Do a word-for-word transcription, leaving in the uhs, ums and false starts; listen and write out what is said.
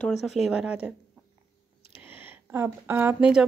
थोड़ा सा फ्लेवर आ जाए। अब आपने जब।